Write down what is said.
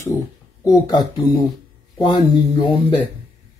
K'o ka tunu ko an ni ɲɔgɔn bɛɛ.